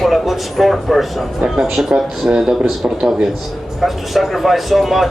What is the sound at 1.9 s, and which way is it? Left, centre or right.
Speech, centre.